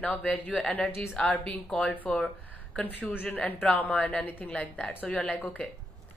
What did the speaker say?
Now where your energies are being called for confusion and drama and anything like that. So you're like, okay.